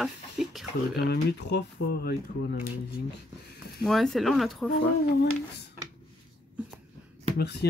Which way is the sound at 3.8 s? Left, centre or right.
Centre.